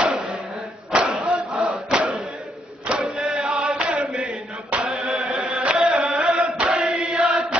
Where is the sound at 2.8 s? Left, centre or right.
Right.